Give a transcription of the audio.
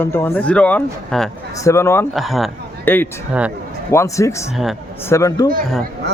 তোমাদের? 01 71 8 16 72।